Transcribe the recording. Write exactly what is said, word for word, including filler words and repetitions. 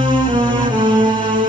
(no speech)